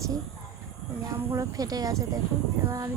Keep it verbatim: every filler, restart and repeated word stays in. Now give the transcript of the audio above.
এই আমগুলো ফেটে গেছে দেখুন। এবার আমি।